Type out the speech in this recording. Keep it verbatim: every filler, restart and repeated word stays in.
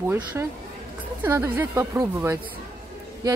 Больше. Кстати, надо взять попробовать. Я